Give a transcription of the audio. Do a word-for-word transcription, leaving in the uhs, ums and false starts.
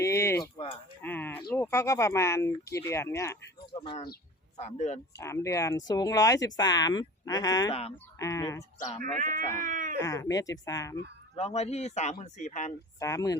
กว่า อ่า ลูกเขาก็ประมาณกี่เดือนเนี่ย ลูกประมาณสามเดือน สามเดือนสูงร้อยสิบสามนะคะ สิบสาม อ่า เมตรสิบสามร้อยสิบสาม อ่า เมตรสิบสาม ลองไว้ที่สามหมื่นสี่พัน สามหมื่น